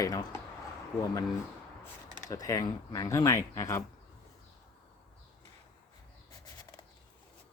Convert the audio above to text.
เนาะ กลัวมัน จะแทงหนังข้างในนะครับ